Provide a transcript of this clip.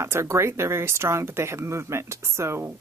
Knots are great, they're very strong, but they have movement. So